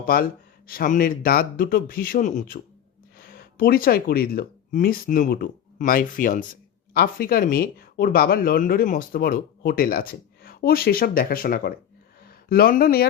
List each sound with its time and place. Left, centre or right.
0.0 s speech: left